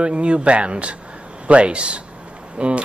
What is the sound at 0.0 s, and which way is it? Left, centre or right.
Speech, right.